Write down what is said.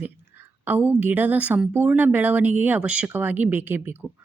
ಅವು ಗಿಡದ ಸಂಪೂರ್ಣ ಬೆಳವಣಿಗೆಗೆ ಅವಶ್ಯಕವಾಗಿ ಬೇಕೇ ಬೇಕು.